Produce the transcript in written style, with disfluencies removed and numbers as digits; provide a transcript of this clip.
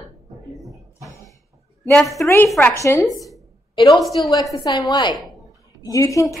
Now, three fractions, it all still works the same way. You can